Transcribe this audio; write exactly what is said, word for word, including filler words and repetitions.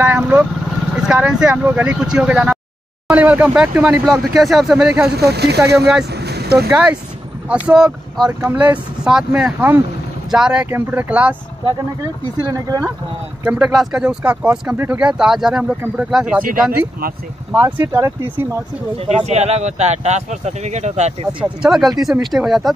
आए हम लोग, इस कारण से हम लोग गली कुची होकर जाना। Welcome back to my blog. तो कैसे आप सब, मेरे ख्याल से तो ठीक ठाक होंगे गाइस। तो गाइस अशोक और कमलेश साथ में हम जा रहे हैं कंप्यूटर क्लास। क्या करने के लिए? टीसी लेने के लिए ना। कंप्यूटर क्लास का जो उसका कोर्स कंप्लीट हो गया, तो आज जा रहे हैं हम लोग computer class Rajiv Gandhi marksheet. अरे टीसी मार्कशीट वही टीसी अलग होता है, ट्रांसफर सर्टिफिकेट होता है। अच्छा अच्छा, चलो गलती से मिस्टेक हो जाता।